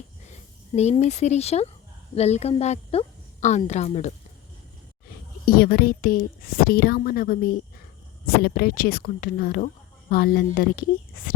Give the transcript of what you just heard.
నేను మీ Sirisha. Welcome back to ఆంధ్రాముడు. ఎవరైతే Sri Rama Navami celebrate చేసుకుంటున్నారో వాళ్ళందరికీ.